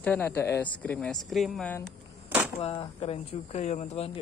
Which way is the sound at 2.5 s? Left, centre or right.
Left.